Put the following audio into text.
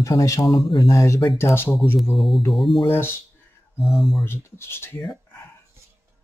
Finish on them. There's a big tassel goes over the whole door more or less. Where is it? It's just here.